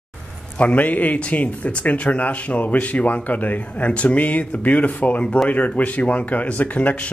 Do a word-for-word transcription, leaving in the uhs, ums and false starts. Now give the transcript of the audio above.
On May eighteenth, it's International Wyszywanka Day, and to me, the beautiful embroidered Wyszywanka is a connection.